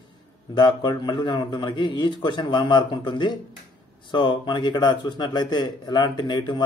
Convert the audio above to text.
The multiple ఉంటుంది మనకి. Each question 1 mark ఉంటుంది. సో మనకి ఇక్కడ చూసినట్లయితే ఎలాంటి నెగిటివ్.